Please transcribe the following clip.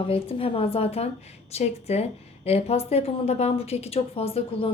Ettim. Hemen zaten çekti. Pasta yapımında ben bu keki çok fazla kullanıyorum.